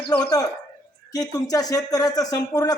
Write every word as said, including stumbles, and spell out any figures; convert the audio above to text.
होतं की तुमच्या शेतकऱ्याचं संपूर्ण.